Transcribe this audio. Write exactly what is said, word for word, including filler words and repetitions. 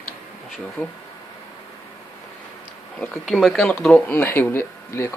نشوفوا هكا كيما كان نقدروا نحيو les.